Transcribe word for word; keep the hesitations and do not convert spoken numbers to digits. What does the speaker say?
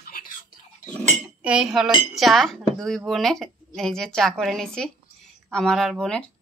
এই হলো চা দুই বোনের, এই যে চা করে নিছি আমার আর বোনের।